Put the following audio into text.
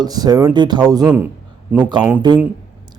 70,000નું counting.